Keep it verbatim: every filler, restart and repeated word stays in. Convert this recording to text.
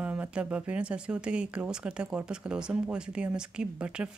मतलब अपीयरेंस ऐसी होती है कि ये क्रॉस करता है कॉर्पस कलोसम को, इसलिए हम इसकी बटरफ्लाई।